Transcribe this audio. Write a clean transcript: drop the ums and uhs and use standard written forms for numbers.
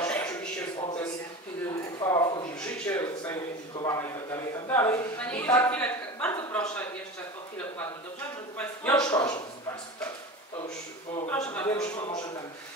Oczywiście jest okres, kiedy uchwała wchodzi w życie, zostaje opublikowana i tak dalej, i tak dalej. Panie wójcie, chwileczkę. Bardzo proszę jeszcze o chwilę uwagi, dobrze, drodzy Państwo? Ja już kończę, drodzy Państwo, tak. To już, bo Proszę bardzo. Wiem, że to może ten.